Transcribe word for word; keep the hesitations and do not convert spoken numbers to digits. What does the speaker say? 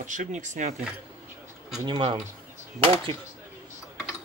Подшипник снятый. Вынимаем болтик.